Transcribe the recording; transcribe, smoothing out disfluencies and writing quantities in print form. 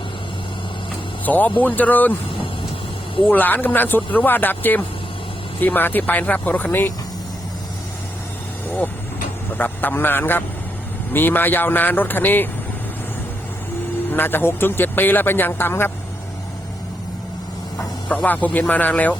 สอบุญเจริญ อูหลานกำนันสุดหรือว่าดาบเจมส์ ที่มาที่ไปนะครับของรถคันนี้ โอ้ ระดับตำนานครับ มีมายาวนานรถคันนี้ น่าจะ6 ถึง 7 ปีแล้วเป็นอย่างต่ำครับ เพราะว่าผมเห็นมานานแล้ว